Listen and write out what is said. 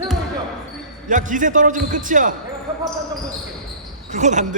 야, 기세 떨어지면 끝이야. 그건 안 돼.